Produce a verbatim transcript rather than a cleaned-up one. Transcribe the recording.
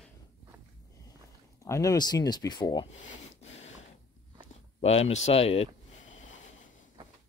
I've never seen this before, but I'm excited.